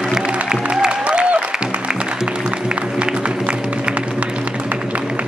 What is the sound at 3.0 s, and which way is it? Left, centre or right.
Music, right.